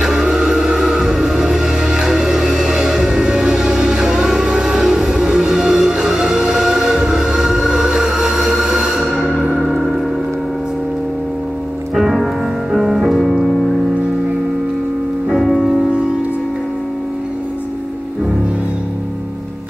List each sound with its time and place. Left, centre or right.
0.0 s music: centre
11.9 s music: centre
15.2 s music: centre